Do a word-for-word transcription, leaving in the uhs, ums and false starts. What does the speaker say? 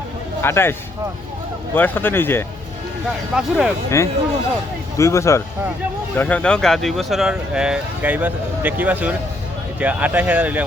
আঠাইশ। বয়স কত নিয়েছে? বাছুরের। হ্যাঁ? দুই বছর। দুই বছর। দর্শক দেখো গা, দুই বছরের গাই বাছ দেখি বাছুর, এতিয়া আঠাইশ হাজার হইলে।